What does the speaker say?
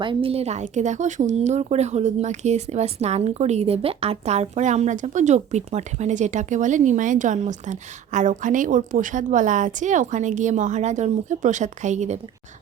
সবাই মিলে রায়কে দেখো সুন্দর করে হলুদ মাখিয়ে এবার স্নান করিয়ে দেবে। আর তারপরে আমরা যাব যোগপীঠ মঠে, মানে যেটাকে বলে নিমাইয়ের জন্মস্থান। আর ওখানেই ওর প্রসাদ বলা আছে, ওখানে গিয়ে মহারাজ ওর মুখে প্রসাদ খাইয়ে দেবে।